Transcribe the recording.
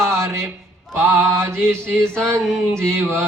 रे, पाजिशी Sanjeev.